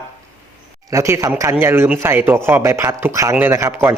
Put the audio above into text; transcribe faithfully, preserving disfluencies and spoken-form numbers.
แล้วที่สำคัญอย่าลืมใส่ตัวครอบใบพัดทุกครั้งด้วยนะครับ ก่อน